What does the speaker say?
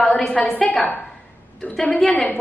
lavadora y sale seca. ¿Ustedes me entienden?